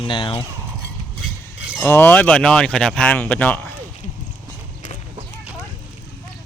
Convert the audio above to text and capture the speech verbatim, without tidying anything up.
หนาว โอ้ยบ่นอนขอยน่ะพังเบิดเนาะ